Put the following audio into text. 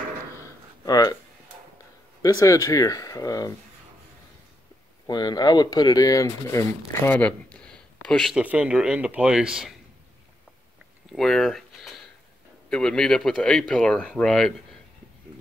All right, this edge here, when I would put it in and try to push the fender into place where it would meet up with the A-pillar, right?